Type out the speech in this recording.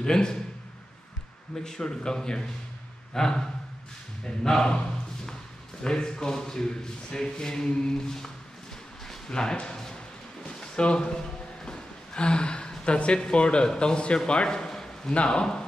Students, make sure to come here. And now let's go to the second flat. So that's it for the downstairs part. Now.